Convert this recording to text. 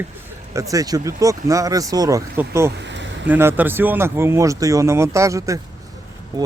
Це чобіток на ресорах, тобто не на торсіонах, ви можете його навантажити.